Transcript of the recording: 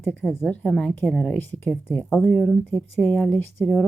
Artık hazır. Hemen kenara içli köfteyi alıyorum. Tepsiye yerleştiriyorum.